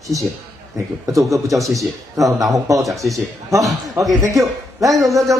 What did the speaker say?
谢谢，Thank you。这首歌不叫谢谢，拿红包讲谢谢。好，OK，Thank you。来，一首歌叫。